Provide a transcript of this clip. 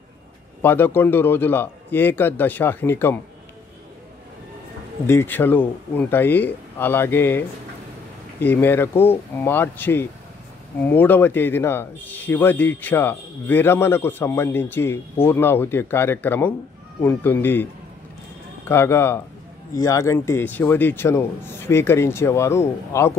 11 రోజుల ఏకదశాహ్నికం దీక్షలు ఉంటాయి. అలాగే ఈ మేరకు మార్చి 3వ తేదీన శివదీక్ష విరమణకు సంబంధించి పూర్ణాహుతి కార్యక్రమం ఉంటుంది. కాగా యాగంటి శివదీక్షను స్వీకరించేవారు ఆకు